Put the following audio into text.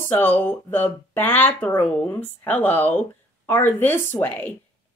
So the bathrooms, hello, are this way.